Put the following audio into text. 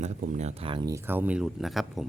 นะครับผมแนวทางมีเข้ามีหลุดนะครับผม